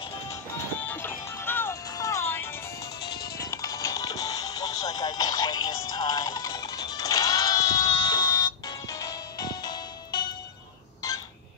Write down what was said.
Looks like I didn't win this time.